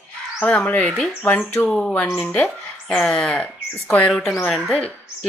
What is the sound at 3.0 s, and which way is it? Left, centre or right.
Speech, left.